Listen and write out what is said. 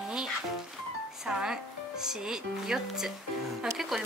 2、3、4、4つ。結構。